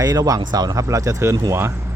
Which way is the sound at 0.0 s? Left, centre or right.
Right.